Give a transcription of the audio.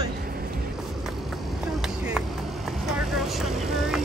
Okay, car girl trying to hurry.